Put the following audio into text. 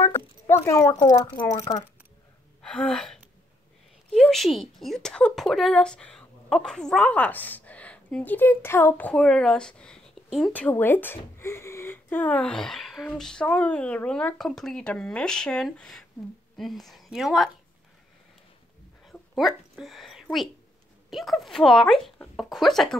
Working, working, working, working. Yoshi, you teleported us across. You didn't teleport us into it. I'm sorry, we're not complete the mission. You know what? Wait, you can fly? Of course I can.